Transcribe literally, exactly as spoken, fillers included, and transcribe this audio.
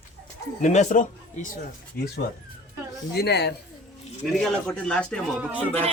ನಿಮ್ಮ ಹೆಸರು? ಈಶ್ವರ್. ಈಶ್ವರ್. ಇಂಜಿನಿಯರ್. ನಿನಗೆಲ್ಲ ಕೊಟ್ಟಿದ್ದು last time books, bag.